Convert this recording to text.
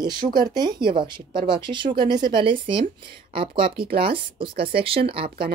शुरू करते हैं ये वर्कशीट। पर वर्कशीट शुरू करने से पहले सेम आपको आपकी क्लास, उसका सेक्शन, आपका।